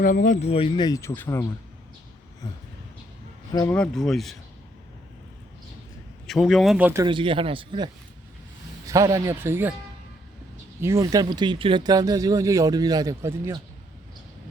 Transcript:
소나무가 누워있네, 이쪽 소나무는. 소나무가 누워있어. 조경은 멋들어지게 해놨어. 그래. 사람이 없어. 이게 2월달부터 입질했다는데 지금 이제 여름이 다 됐거든요.